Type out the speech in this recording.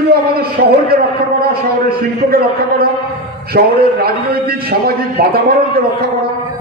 আমাদের শহরকে রক্ষা করা, শহরের শিল্পকে রক্ষা করা, শহরের রাজনৈতিক সামাজিক বাতাবরণকে রক্ষা করা।